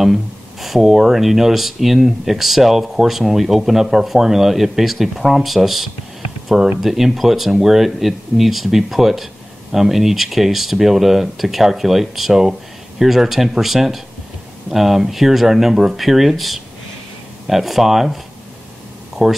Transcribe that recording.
For, and you notice in Excel, of course, when we open up our formula, it basically prompts us for the inputs and where it needs to be put in each case to be able to calculate. So here's our 10%. Here's our number of periods at 5. Of course,